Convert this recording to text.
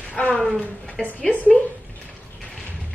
Excuse me?